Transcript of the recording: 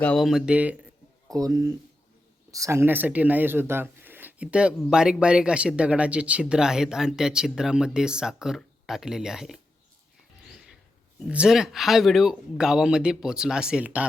गावामध्ये कोण सांगण्यासाठी नाही सुद्धा. इथं बारीक बारीक असे दगडाचे छिद्र आहेत आणि त्या छिद्रामध्ये साखर टाकलेली आहे. जर हा व्हिडिओ गावामध्ये पोचला असेल तर.